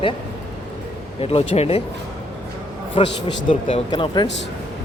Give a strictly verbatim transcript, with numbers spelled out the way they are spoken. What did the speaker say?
ఎట్లా వచ్చేయండి, fresh fish దొరుకుతాయి. ఓకేనా ఫ్రెండ్స్?